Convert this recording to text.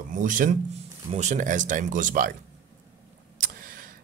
motion as time goes by.